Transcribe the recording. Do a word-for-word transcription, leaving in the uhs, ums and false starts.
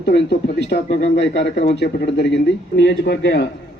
ఎంతో ప్రతిష్టాత్మకంగా ఈ కార్యక్రమం చేపట్టడం జరిగింది. నియోజకవర్గ.